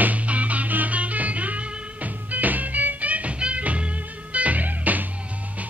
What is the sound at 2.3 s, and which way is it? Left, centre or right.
Music, right.